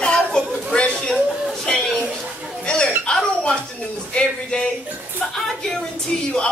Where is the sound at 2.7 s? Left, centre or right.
Left.